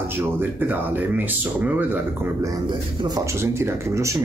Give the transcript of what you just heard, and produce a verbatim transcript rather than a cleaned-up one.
Del pedale messo come overdrive e come blend. Ve lo faccio sentire anche velocemente.